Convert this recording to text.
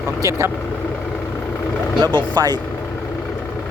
ของเจ็ดครับ ระบบไฟ